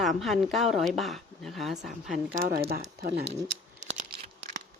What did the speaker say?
3,900 บาทนะคะ 3,900 บาทเท่านั้น